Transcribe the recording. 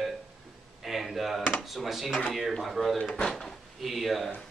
And so my senior year, my brother, he